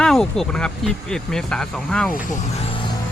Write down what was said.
2566 นะครับ 21 เมษายน 2566 นะ